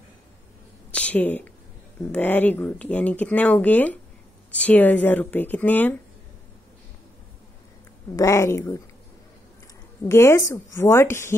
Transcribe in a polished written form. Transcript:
6। Very good, यानी कितने हो गए? 6000 रुपये। कितने हैं? Very good. Guess what he